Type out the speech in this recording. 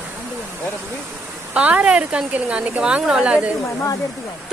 பாறை இருக்கான்னு கேளுங்க. அன்னைக்கு வாங்கினோம்ல அது.